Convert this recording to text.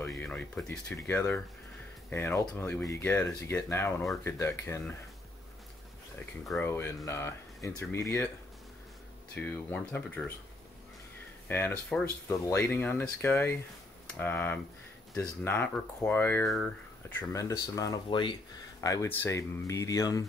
You know, you put these two together, and ultimately what you get is you get now an orchid that can grow in intermediate to warm temperatures. And as far as the lighting on this guy, does not require a tremendous amount of light. I would say medium.